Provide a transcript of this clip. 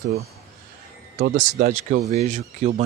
Toda cidade que eu vejo que o